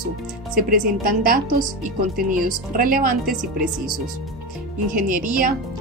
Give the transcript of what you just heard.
Se presentan datos y contenidos relevantes y precisos. Ingeniería.